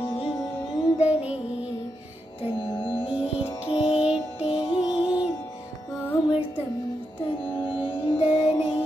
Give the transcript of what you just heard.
தந்தனை, தண்ணீர் கேட்டேன் அமிர்தம் தந்தனை.